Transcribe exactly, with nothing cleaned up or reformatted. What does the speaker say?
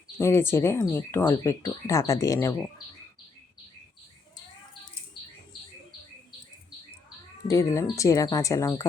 নেড়ে চেড়ে আমি একটু অল্প একটু ঢাকা দিয়ে নেব। দিয়ে দিলাম চেরা কাঁচা লঙ্কা।